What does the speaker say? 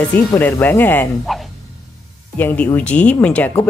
Penerbangan yang diuji mencakup